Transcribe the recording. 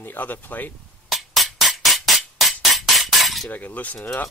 The other plate. See if I can loosen it up.